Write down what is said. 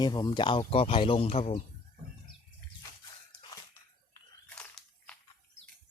นี่ผมจะเอากอไผ่ลงครับผม